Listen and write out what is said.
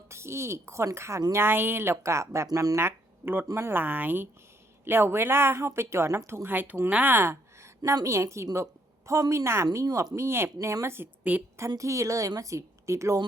ที่ค่อนข้างใหญ่ แล้วก็แบบน้ำหนักรถมันหลาย แล้วเวลาเฮาไปจอดนำทุ่งไร่ทุ่งนา นำอิหยังที่แบบพอมีน้ำมียวบมีแยบแหน่ มันสิติดทันทีเลย มันสิติดหล่ม